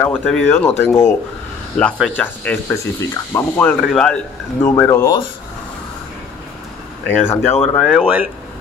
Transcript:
Grabo este video no tengo las fechas específicas. Vamos con el rival número 2 en el Santiago Bernabéu, el